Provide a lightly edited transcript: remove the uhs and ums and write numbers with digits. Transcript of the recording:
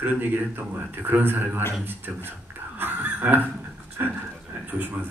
그런 얘기를 했던 것 같아요. 그런 사람이 화나면 진짜 무섭다. 조심하세요.